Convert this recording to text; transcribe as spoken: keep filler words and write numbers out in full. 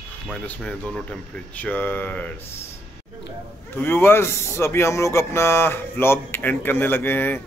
Minus में दोनों temperatures. तो व्यूवर्स, अभी हम लोग अपना व्लॉग एंड करने लगे हैं।